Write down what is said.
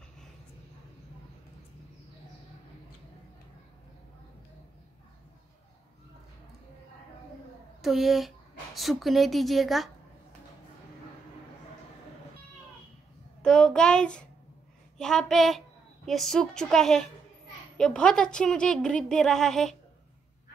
तो ये सूखने दीजिएगा। तो गाइज यहाँ पे ये सूख चुका है। ये बहुत अच्छी मुझे ग्रिप दे रहा है।